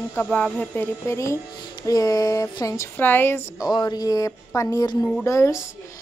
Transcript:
कबाब है peri peri, ये French fries और ये पनीर नूडल्स।